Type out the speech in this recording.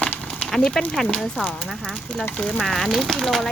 อันนี้เป็นแผ่นมือสองนะคะ ที่เราซื้อมา อันนี้กิโลละ